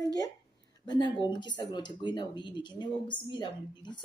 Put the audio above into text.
Bannange, omukisa guno tegulina buyinike, ne bwogusibira mu ddirisa.